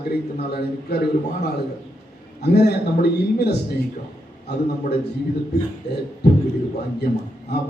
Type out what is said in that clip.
ആഗ്രഹിക്കുന്ന ആളാണ്. എനിക്കറിയാം ഒരുപാട് ആളുകൾ. അങ്ങനെ നമ്മൾ ഇൽമിനെ സ്നേഹിക്കണം. അത് നമ്മുടെ ജീവിതത്തിൽ ഏറ്റവും വലിയൊരു ഭാഗ്യമാണ്. ആ.